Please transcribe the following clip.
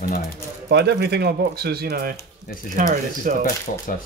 Know. But I definitely think our box has, you know, carried itself. This is the best box I've